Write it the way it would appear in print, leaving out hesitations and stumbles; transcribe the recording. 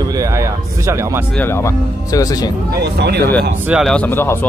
对不对？哎呀，私下聊嘛，私下聊嘛，这个事情，那我扫你对不对？私下聊什么都好说。